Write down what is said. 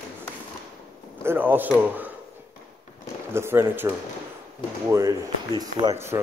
And also, the furniture would deflect from